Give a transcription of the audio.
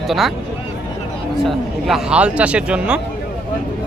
তো না? আচ্ছা, এগুলা হাল চাষের জন্য।